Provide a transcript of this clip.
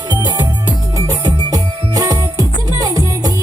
हातीच माझ्या.